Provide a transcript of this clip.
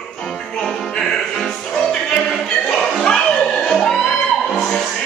Putting on the airs and strutting like a peacock.